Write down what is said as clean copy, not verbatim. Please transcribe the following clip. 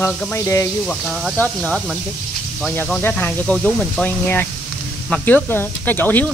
Hơn cái máy D với hoặc ở Tết NS mình chứ. Rồi nhà con test hàng cho cô chú mình coi nghe. Mặt trước cái chỗ thiếu.